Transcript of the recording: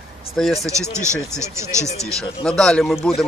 Стає все частіше і частіше. Надалі ми будемо.